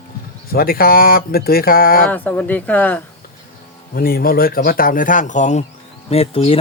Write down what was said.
สวัสดีครับแม่ตุ้ยครับ ค่ะสวัสดีค่ะ วันนี้หมารวยกลับมาตามในทางของแม่ตุ้ย